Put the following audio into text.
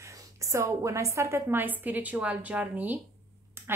So when I started my spiritual journey, I